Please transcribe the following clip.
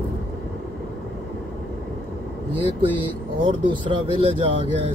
ये कोई और दूसरा विलेज आ गया है।